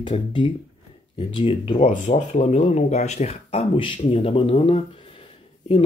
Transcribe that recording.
Letra D de Drosophila melanogaster, a mosquinha da banana. E